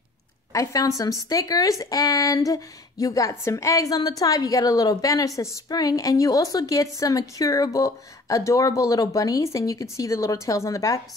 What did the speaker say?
I found some stickers, and you got some eggs on the top. You got a little banner that says spring, and you also get some adorable, adorable little bunnies, and you can see the little tails on the back.